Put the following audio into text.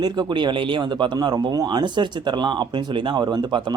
இருக்கக்கூடிய விலையிலேயே வந்து பார்த்தோம்னா ரொம்பவும் அனுசரித்து தரலாம் அப்படின்னு சொல்லி தான் அவர் வந்து பார்த்தோம்னா.